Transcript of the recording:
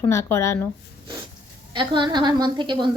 করানো। এখন আমার মন থেকে বন্ধু।